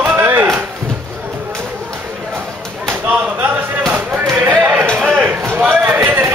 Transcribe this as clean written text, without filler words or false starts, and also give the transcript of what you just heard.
はい。